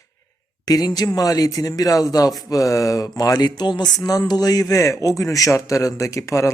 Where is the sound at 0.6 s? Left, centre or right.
Left.